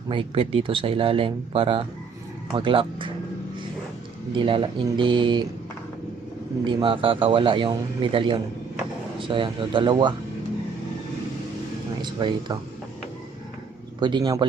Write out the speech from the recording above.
Mahigpit dito sa ilalim para mag-lock. Hindi makakawala yung medalyon. So ayan, so dalawa. May isa pa dito. Pwede niya.